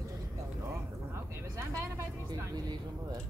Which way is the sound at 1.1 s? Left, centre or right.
Right.